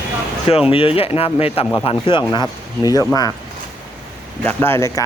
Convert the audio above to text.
เครื่องมีเยอะแยะนะครับ ไม่ต่ำกว่า1,000เครื่องนะครับ มีเยอะมาก อยากได้รายการ